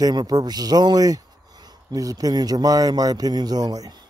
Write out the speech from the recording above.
Entertainment purposes only. These opinions are mine, my opinions only.